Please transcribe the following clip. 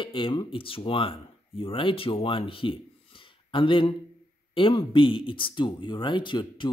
AM, it's 1. You write your 1 here. And then MB, it's 2. You write your 2.